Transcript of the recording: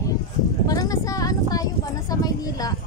Parang nasa ano tayo ba? Nasa Maynila.